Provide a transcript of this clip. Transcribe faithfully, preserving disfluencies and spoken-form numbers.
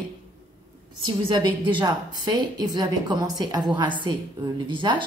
Si vous avez déjà fait et vous avez commencé à vous rincer euh, le visage,